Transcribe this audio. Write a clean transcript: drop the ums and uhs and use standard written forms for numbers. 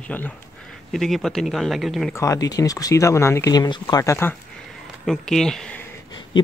चलो ये देखिए पत्ते निकालने लगे, मैंने खाद दी थी इसको सीधा बनाने के लिए, मैंने इसको काटा था क्योंकि ये।